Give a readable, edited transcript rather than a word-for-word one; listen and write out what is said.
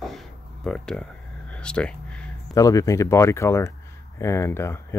But stay. That'll be painted body color, and